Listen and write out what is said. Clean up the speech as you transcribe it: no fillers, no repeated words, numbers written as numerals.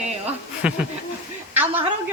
આ મારો.